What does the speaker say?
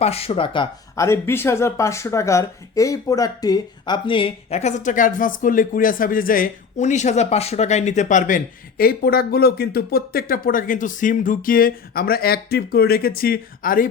টাকা। আর এই 20,500 টাকার এই প্রোডাক্টটি আপনি 1000 টাকা অ্যাডভান্স করলে কুরিয়ার সার্ভিসে যেয়ে 19,500 টাকায় নিতে পারবেন। এই প্রোডাক্টগুলো কিন্তু প্রত্যেকটা প্রোডাক্ট কিন্তু সিম ঢুকিয়ে আমরা অ্যাক্টিভ করে রেখেছি। আর এই